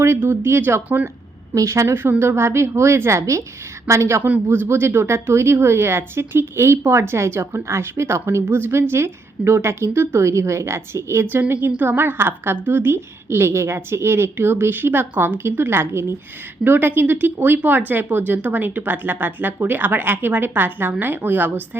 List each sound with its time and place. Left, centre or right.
0.2 s speech: right
1.5 s a woman's voice: right
1.9 s a woman's voice: right
4.2 s speech: right